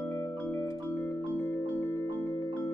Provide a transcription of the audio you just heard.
(no speech)